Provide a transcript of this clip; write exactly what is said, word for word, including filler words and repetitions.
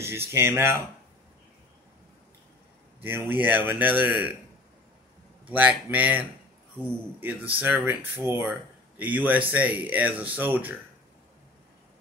Just came out. Then we have another black man who is a servant for the U S A as a soldier.